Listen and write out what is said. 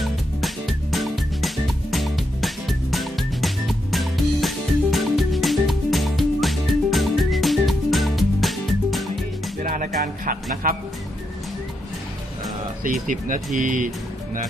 เวลาในการขัดนะครับ 40 นาทีนะ